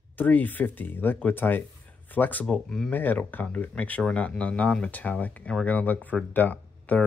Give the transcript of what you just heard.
350 Liquidtight flexible metal conduit. Make sure we're not in a non-metallic, and we're going to look for dot